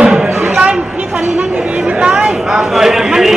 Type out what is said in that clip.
พี่ต้อยพี่ชาลีนั่งดีๆพี่ต้อย มัน